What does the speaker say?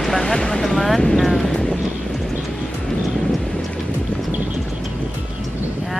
Banget teman-teman. Nah, ya.